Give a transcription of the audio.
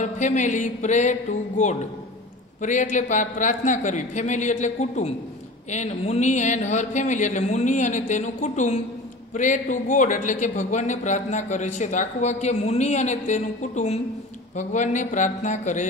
Family pray to God. Pray એટલે પ્રાર્થના કરવી, ફેમિલી એટલે કુટુંબ, and Munni and her family એટલે મુની અને તેનું કુટુંબ, પ્રે ટુ ગોડ એટલે કે ભગવાનને પ્રાર્થના કરે છે. તો આખું વાક્ય, મુની અને તેનું કુટુંબ ભગવાનને પ્રાર્થના કરે.